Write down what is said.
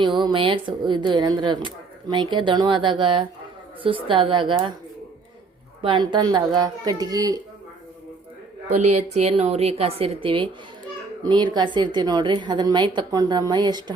ನೀವು ಮೈಯಾಗ ಇದು ಏನಂದ್ರೆ ಮೈಕೈ ದಣು ಆದಾಗ, ಸುಸ್ತಾದಾಗ, ಬಾಣ್ತಂದಾಗ ಕಟ್ಗೆ ಒಲೆ ಹಚ್ಚಿ ಏನು ಉರಿ ಕಾಸಿರ್ತೀವಿ, ನೀರು ಕಾಸಿರ್ತೀವಿ ನೋಡಿರಿ. ಅದನ್ನು ಮೈ ತಕ್ಕೊಂಡ್ರೆ ಮೈ ಎಷ್ಟು.